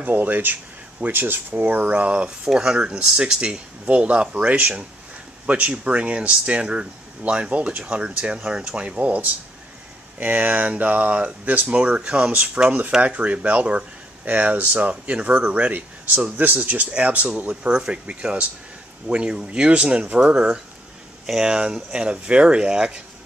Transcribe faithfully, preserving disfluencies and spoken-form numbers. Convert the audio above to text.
Voltage, which is for uh, four hundred sixty volt operation, but you bring in standard line voltage, a hundred ten, a hundred twenty volts. And uh, this motor comes from the factory of Baldor as uh, inverter ready. So this is just absolutely perfect, because when you use an inverter and, and a Variac,